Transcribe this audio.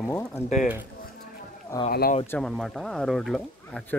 అంటే అలా వచ్చామన్నమాట ఆ రోడ్లో. యాక్చువల్లీ.